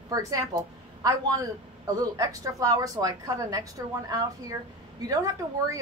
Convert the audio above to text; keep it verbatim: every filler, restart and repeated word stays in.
For example, I wanted a little extra flower, so I cut an extra one out here. You don't have to worry.